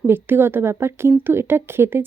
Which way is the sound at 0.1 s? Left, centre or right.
Right.